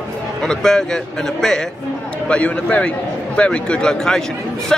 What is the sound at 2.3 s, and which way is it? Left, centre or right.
A man's voice, centre.